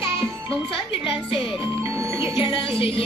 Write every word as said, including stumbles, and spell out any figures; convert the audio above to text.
夢想月亮船，月亮船。